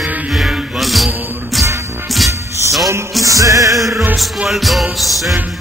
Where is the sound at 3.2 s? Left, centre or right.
Right.